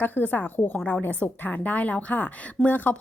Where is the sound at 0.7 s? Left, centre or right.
Centre.